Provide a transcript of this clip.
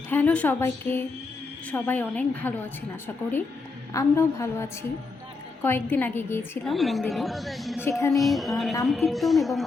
Hello সবাইকে, সবাই অনেক ভালো আছেন আশা করি। আমরাও ভালো আছি। কয়েকদিন আগে গিয়েছিলাম মন্দিরে, সেখানে নামকীর্তন এবং